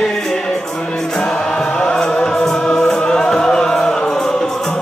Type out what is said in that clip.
गुण गाओ।